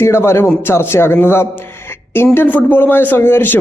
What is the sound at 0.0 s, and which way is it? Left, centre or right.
A man's voice, left.